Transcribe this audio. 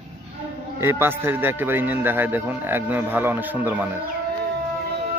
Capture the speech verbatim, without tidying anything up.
এই পাশ থেকে যদি একেবারে ইঞ্জিন দেখায়, দেখুন একদমই ভালো, অনেক সুন্দর মানের।